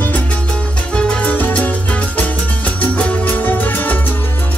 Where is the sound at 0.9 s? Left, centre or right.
Centre.